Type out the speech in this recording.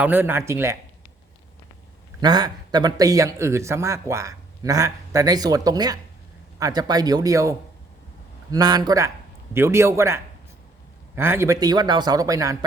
เนิ่นนานจริงแหละ นะฮะแต่มันตีอย่างอื่นซะมากกว่านะฮะแต่ในส่วนตรงเนี้ย อาจจะไปเดี๋ยวเดียว นานก็ได้ เดี๋ยวเดียวก็ได้ นะฮะอย่าไปตีว่าดาวเสาร์ต้องไปนาน